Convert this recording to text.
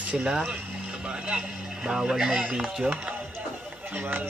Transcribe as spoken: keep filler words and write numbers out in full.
Sila. Bawal mag-video.